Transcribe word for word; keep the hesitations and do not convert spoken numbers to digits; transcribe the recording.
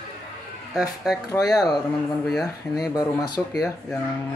F X Royal teman-temanku ya. Ini baru masuk ya, yang